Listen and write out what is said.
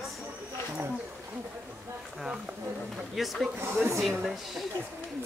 You speak good English.